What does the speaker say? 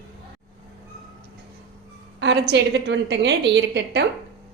அரைச்சி எடுத்துகிட்டு வந்துட்டேங்க. இது இருக்கட்டும்.